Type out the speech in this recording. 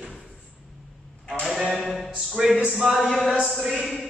Okay, then square this value, last 3.